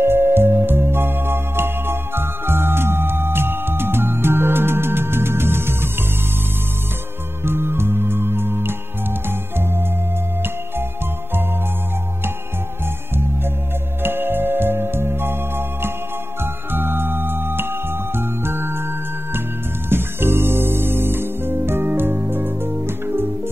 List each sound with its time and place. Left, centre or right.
0.0 s music: right
7.4 s music: right
14.0 s music: right